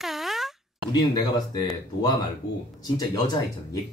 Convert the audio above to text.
우리는 내가 봤을 때 도화 말고 진짜 여자 있잖아.